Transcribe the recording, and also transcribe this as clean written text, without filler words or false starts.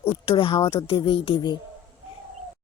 উত্তরে হাওয়া তো দেবেই দেবে।